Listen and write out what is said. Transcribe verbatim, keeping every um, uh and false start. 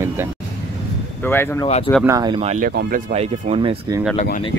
मिलते हैं। तो गाइस हम लोग आ चुके हैं अपना हिमालय कॉम्प्लेक्स भाई के फ़ोन में स्क्रीन गार्ड लगवाने के।